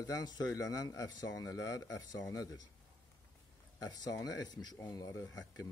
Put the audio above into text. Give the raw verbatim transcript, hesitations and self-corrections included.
Söylənən əfsanələr əfsanədir. Əfsanə etmiş onları Həqqim.